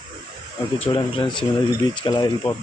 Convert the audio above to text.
Okay చూడండి friends, ఇది బీచ్కి అలా వెళ్ళిపోతుంది.